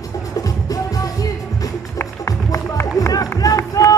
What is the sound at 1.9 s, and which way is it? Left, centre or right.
Run, left.